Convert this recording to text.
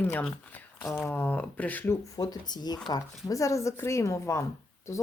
Пришлю фото цієї карти. Ми зараз закриємо вам.